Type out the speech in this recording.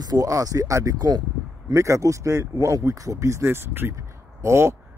For house say I dey come, make I go spend 1 week for business trip or.